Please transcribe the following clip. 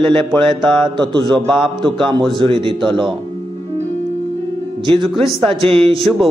पळयता तो तुजो बाप तुका मजुरी दितलो. जेजू क्रिस्ताचें शुभ.